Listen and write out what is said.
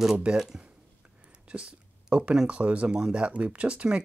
Little bit. Just open and close them on that loop just to make